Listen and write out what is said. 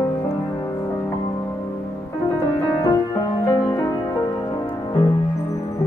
(no speech)